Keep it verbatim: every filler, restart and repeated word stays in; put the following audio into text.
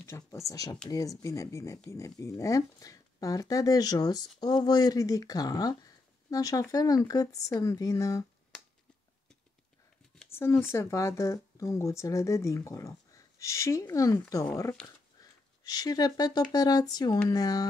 Deci apăs așa, pliez bine, bine, bine, bine. Partea de jos o voi ridica în așa fel încât să-mi vină, să nu se vadă dunguțele de dincolo. Și întorc și repet operațiunea.